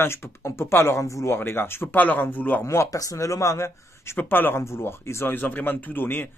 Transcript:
On peut pas leur en vouloir, les gars. Je peux pas leur en vouloir. Moi, personnellement, hein, je peux pas leur en vouloir. Ils ont vraiment tout donné.